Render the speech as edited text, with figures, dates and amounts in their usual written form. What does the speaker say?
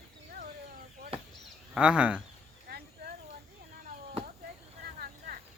ஆஹா. ரெண்டு பேரும் வந்து என்னென்னவோ பேசிக்கிறாங்க அங்கே.